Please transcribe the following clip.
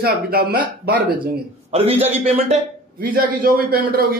हिसाब किताब में बाहर भेजेंगे। और वीजा की पेमेंट है? वीजा की जो भी पेमेंट होगी।